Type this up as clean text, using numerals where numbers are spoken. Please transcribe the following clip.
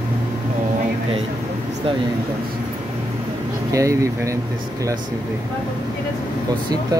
Ok, está bien entonces. Aquí hay diferentes clases de cositas.